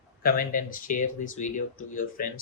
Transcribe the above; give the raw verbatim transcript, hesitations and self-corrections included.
Comment and share this video to your friends.